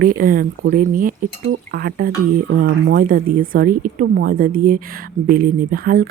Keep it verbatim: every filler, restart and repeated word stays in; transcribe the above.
করে নিয়ে একটু আটা দিয়ে, ময়দা দিয়ে, সরি, একটু ময়দা দিয়ে বেলে নেবে হালকা।